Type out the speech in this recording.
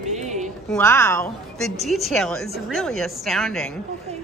Wow, the detail is really astounding.